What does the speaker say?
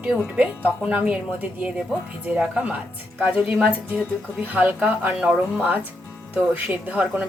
উঠবে তখন আমি এর মধ্যে দিয়ে দেব ভেজে রাখা মাছ। কাজলি মাছ যেহেতু খুবই হালকা আর নরম মাছ, তো সেদ্ধ হওয়ার কোনো